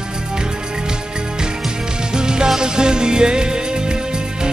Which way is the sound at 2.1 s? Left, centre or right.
Centre.